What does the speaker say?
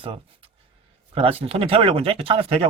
그래서 아저씨는 손님 태우려고 이제 그 차 안에서 대기하고.